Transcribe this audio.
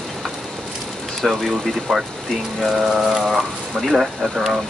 So we will be departing Manila at around